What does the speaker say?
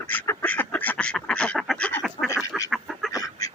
(no speech)